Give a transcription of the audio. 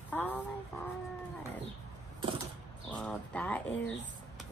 Oh my god. Well, that is